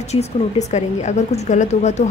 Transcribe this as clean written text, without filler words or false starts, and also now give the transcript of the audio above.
चीज़ को नोटिस करेंगे। अगर कुछ गलत होगा तो।